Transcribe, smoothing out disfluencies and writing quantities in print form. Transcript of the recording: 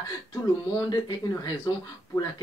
Tout le monde a une raison pour laquelle.